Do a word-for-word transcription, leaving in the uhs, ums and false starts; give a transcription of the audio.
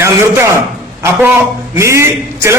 ഞാൻ നിർത്താണ്. അപ്പോ നീ ചില